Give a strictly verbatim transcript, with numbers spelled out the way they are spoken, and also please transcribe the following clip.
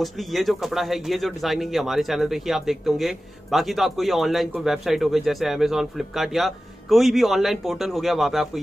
Mostly ये जो कपड़ा है, ये जो डिजाइनिंग है हमारे चैनल पे ही आप देखते होंगे। बाकी तो आपको ये ऑनलाइन कोई वेबसाइट हो गई जैसे अमेजॉन, फ्लिपकार्ट या कोई भी ऑनलाइन पोर्टल हो गया, वहां पे आपको।